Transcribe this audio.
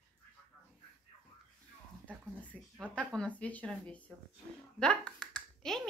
Вот так у нас вечером весело. Да? Эми?